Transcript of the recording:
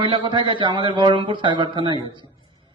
মহিলা কোথায় গেছে? আমাদের বহরমপুর সাইবার থানায় গেছে।